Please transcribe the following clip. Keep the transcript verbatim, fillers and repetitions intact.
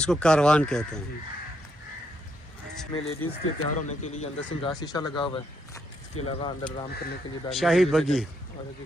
इसको कारवान कहते हैं। इसमें लेडीज़ के तैयार होने के लिए अंदर सिंगार शीशा लगा हुआ है। इसके अलावा अंदर आराम करने के लिए शाही बग्गी। और।